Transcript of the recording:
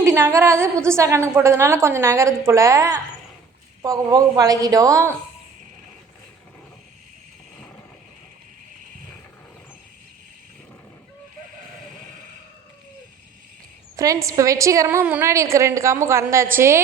இப்படி நகராது, புதுசாக கணக்கு போட்டதுனால கொஞ்சம் நகருது போல். போக போக பழகிடும். ஃப்ரெண்ட்ஸ், இப்போ வெற்றிகரமாக முன்னாடி இருக்க 2 காம்பு கறந்தாச்சு.